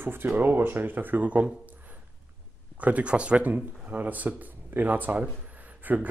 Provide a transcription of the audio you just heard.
50 Euro wahrscheinlich dafür bekommen. Könnte ich fast wetten, ja, dass das einer zahlt. Für